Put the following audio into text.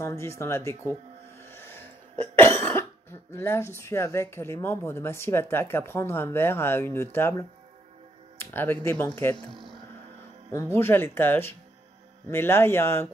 110 dans la déco. Là, je suis avec les membres de Massive Attack à prendre un verre à une table avec des banquettes. On bouge à l'étage, mais là, il y a un